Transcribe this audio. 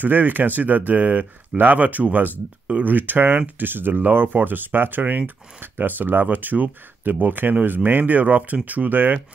Today we can see that the lava tube has returned. This is the lower part of spattering. That's the lava tube. The volcano is mainly erupting through there.